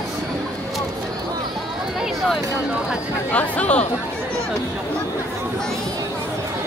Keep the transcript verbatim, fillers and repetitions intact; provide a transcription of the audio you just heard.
こんな人を見るの初めて。あ、そう。